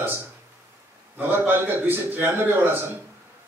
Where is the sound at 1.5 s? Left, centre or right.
Right.